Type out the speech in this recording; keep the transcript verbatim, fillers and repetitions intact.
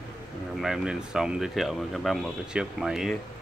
Hôm nay em lên sóng giới thiệu với các bác một cái chiếc máy.